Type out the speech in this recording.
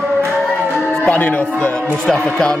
It's bad enough that Mustafa Khan